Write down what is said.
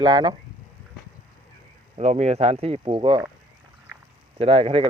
ลาเนาะ เรามีสถานที่ปลูกก็ จะได้เขาเรียก